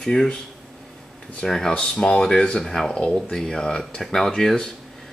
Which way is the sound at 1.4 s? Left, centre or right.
Centre.